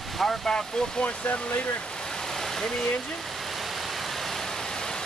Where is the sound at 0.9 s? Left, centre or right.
Left.